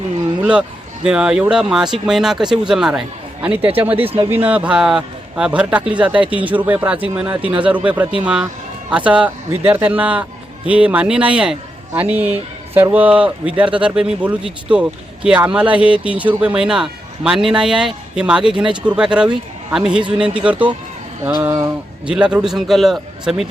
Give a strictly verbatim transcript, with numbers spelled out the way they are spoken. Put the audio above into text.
मुलं अ, एवढा मासिक महिना कसे उचलणार आहे? आणि त्याच्यामध्येच नवीन भा भर टाकली जात आहे, तीनशे रुपये प्राथमिक महिना, तीन हजार रुपये प्रतिमाह, असा विद्यार्थ्यांना हे मान्य नाही आहे. आणि सर्व विद्यार्थ्यातर्फे मी बोलू इच्छितो की आम्हाला हे तीनशे रुपये महिना मान्य नाही आहे, हे मागे घेण्याची कृपया करावी, आम्ही हीच विनंती करतो. अ, जिल्हा क्रीडा संकुल समिती.